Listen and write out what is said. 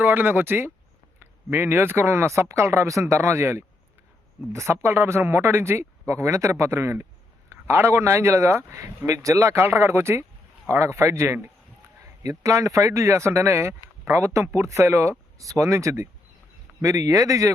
రోడ్ల మీదకి వచ్చి మీ నియోజకవర్గంలో ఉన్న సబ్ కలెక్టర్ ఆఫీస్ని ధర్నా చేయాలి. సబ్ కలెక్టర్ ఆఫీస్ని ముట్టడించి ఒక వినతి పత్రం ఇవ్వండి. ఆడ కూడా న్యాయం చేయలేదా, మీ జిల్లా కలెక్టర్ కాడికి వచ్చి ఆడ ఫైట్ చేయండి. ఇట్లాంటి ఫైట్లు చేస్తుంటేనే ప్రభుత్వం పూర్తి స్థాయిలో స్పందించింది. మీరు ఏది.